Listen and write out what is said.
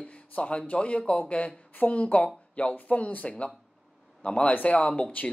實行咗呢一個嘅封國又封城啦。嗱，馬來西亞目前。